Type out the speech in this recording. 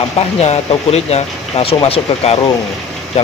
Sampahnya atau kulitnya langsung masuk ke karung.